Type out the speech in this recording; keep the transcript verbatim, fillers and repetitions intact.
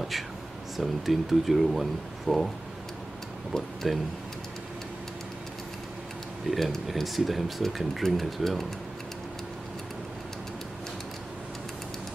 March seventeenth, two zero one four, about ten A M. You can see the hamster can drink as well.